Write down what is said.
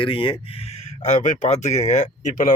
தெரியும், அதை போய் பார்த்துக்கோங்க. இப்போ நான்.